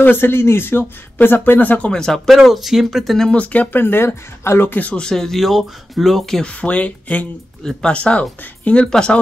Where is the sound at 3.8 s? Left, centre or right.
Left.